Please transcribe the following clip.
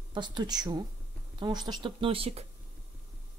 Постучу, потому что чтоб носик.